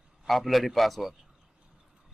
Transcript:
Apple ID password.